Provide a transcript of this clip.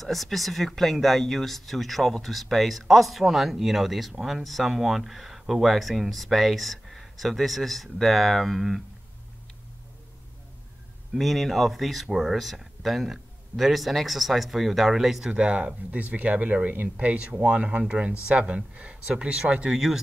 A specific plane that used to travel to space. Astronaut, you know this one, someone who works in space. So this is the meaning of these words. Then there is an exercise for you that relates to this vocabulary in page 107. So please try to use.